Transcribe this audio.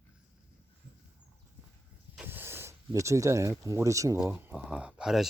며칠 전에 공구리 친구 발화.